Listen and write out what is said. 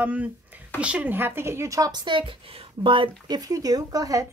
You shouldn't have to get your chopstick, but if you do, go ahead.